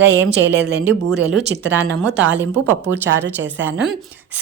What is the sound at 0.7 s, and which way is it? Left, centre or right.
A woman's voice, centre.